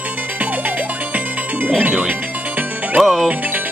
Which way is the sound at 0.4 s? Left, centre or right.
Right.